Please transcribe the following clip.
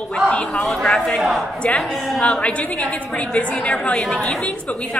With the holographic deck. I do think it gets pretty busy in there probably in the evenings, but we found